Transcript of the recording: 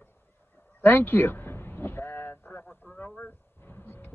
Thank you. And several turnovers.